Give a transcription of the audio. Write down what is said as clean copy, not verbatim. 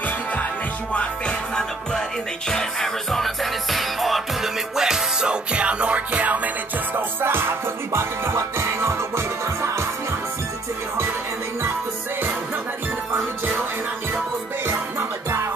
We got nationwide fans, not the blood in their chest. Arizona, Tennessee, all through the Midwest. SoCal, NorCal, man, it just don't stop. 'Cause we bout to do our thing all the way to the top. See, I'm a season ticket holder and they not for sale. No, not even if I'm in jail and I need a post bail. I'ma die.